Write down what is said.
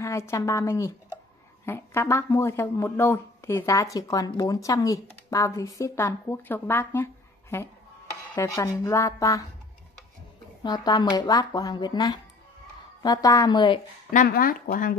230.000. Đấy, các bác mua theo một đôi thì giá chỉ còn 400.000, bao phí ship toàn quốc cho các bác nhé. Đấy. Về phần loa toa, loa toa 10W của hàng Việt Nam, loa toa 15W của hàng.